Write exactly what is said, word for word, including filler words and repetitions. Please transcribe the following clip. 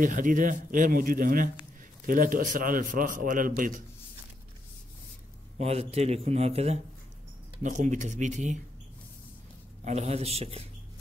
الحديدة غير موجودة هنا كي لا تؤثر على الفراخ أو على البيض. وهذا التيل يكون هكذا، نقوم بتثبيته على هذا الشكل.